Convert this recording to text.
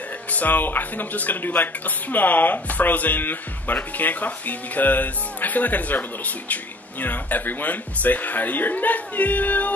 So I think I'm just gonna do like a small frozen butter pecan coffee because I feel like I deserve a little sweet treat, you know? Everyone, say hi to your nephew.